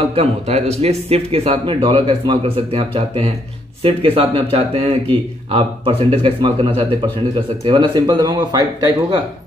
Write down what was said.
कम होता है, तो इसलिए शिफ्ट के साथ में डॉलर का इस्तेमाल कर सकते हैं। आप चाहते हैं शिफ्ट के साथ में आप चाहते हैं कि आप परसेंटेज का इस्तेमाल करना चाहते हैं, परसेंटेज कर सकते हैं, वरना सिंपल दबाऊंगा 5 टाइप होगा।